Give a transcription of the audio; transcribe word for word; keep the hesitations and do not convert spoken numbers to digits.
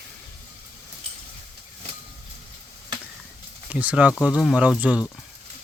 ಕೆಸರು ಹಾಕೋದು, ಮರ ಉಜ್ಜೋದು.